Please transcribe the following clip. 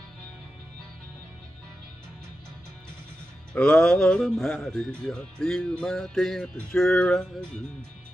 Lord Almighty, I feel my temperature rising.